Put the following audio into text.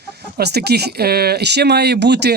Ось таких ще має бути.